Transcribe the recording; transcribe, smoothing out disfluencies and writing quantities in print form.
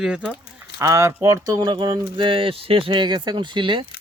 হতো। আর পট তো মনে করেন যে শেষ হয়ে গেছে এখন শিলে।